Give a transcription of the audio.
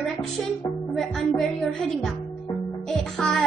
Direction and where you're heading at. It has.